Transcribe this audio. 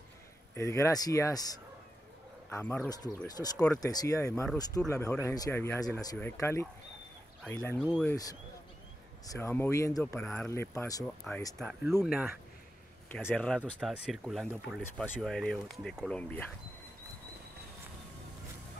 Es gracias a Marros Tour. Esto es cortesía de Marros Tour, la mejor agencia de viajes en la ciudad de Cali. Ahí las nubes se van moviendo para darle paso a esta luna que hace rato está circulando por el espacio aéreo de Colombia.